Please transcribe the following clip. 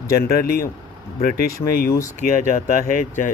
Generally British में use किया जाता है।